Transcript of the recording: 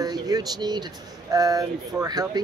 Huge need for helping.